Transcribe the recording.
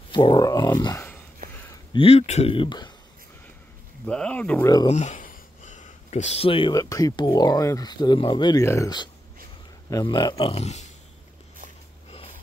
For YouTube, the algorithm, to see that people are interested in my videos and that.